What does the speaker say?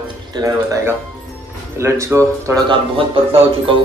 Trainer बताएगा। Let's go. थोड़ा का बहुत पतला हो चुका हूँ।